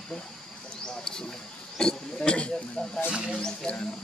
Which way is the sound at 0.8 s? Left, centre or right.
Centre.